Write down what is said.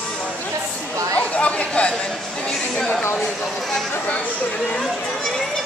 Oh, okay, good. Then you And then there's all these other things about.